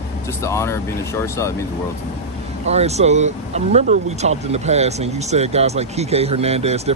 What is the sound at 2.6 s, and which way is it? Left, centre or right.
Speech, right.